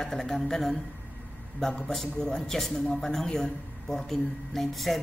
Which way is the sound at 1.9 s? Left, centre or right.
Centre.